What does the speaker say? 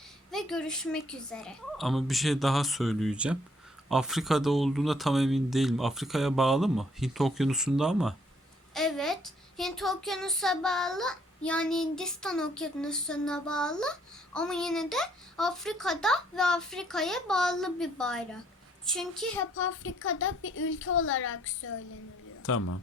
Ve görüşmek üzere. Ama bir şey daha söyleyeceğim. Afrika'da olduğuna tam emin değilim. Afrika'ya bağlı mı? Hint Okyanusu'nda ama. Evet, Hint Okyanusu'na bağlı, yani Hindistan Okyanusu'na bağlı ama yine de Afrika'da ve Afrika'ya bağlı bir bayrak. Çünkü hep Afrika'da bir ülke olarak söyleniliyor. Tamam.